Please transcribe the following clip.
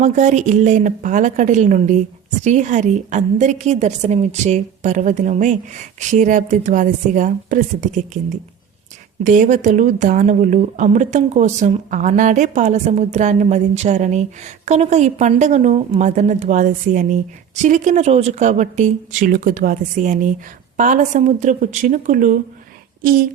అమ్మగారి ఇల్లైన పాలకడలి నుండి శ్రీహరి అందరికీ దర్శనమిచ్చే పర్వదినమే క్షీరాబ్ది ద్వాదశిగా ప్రసిద్ధికెక్కింది. దేవతలు దానవులు అమృతం కోసం ఆనాడే పాలసముద్రాన్ని మదించారని, కనుక ఈ పండుగను మదన ద్వాదశి అని, చిలికిన రోజు కాబట్టి చిలుకు ద్వాదశి అని, పాలసముద్రపు చినుకులు ఈ